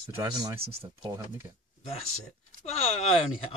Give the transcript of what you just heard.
The driving license that Paul helped me get. That's it. Well, I only